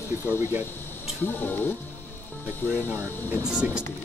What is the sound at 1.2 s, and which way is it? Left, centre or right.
Speech, left.